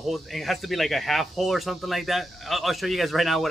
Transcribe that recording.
It has to be like a half hole or something like that. I'll show you guys right now what